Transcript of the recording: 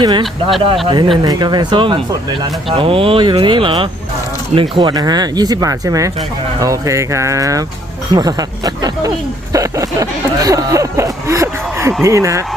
ใช่ไหม ได้ได้ครับ ไหนไหนไหนกาแฟส้ม คั้นสดเลยร้านนะครับ โอ้อยู่ตรงนี้เหรอหนึ่งขวดนะฮะ20 บาทใช่ไหม ใช่ครับ โอเคครับมา นี่นะ